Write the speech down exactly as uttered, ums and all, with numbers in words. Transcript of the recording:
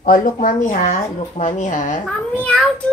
Oh, look, mommy ha. Look, mommy ha. Mommy, I want to.